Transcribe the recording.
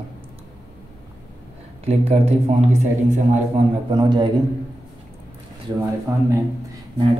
Click करते ही phone की setting से हमारे फ़ोन में ओपन हो जाएगी। जो हमारे फ़ोन में नेट।